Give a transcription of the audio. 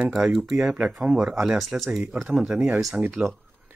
बँका UPI प्लॅटफॉर्मवर आल्या असल्याचंही अर्थमंत्र्यांनी यावेळी सांगितलं.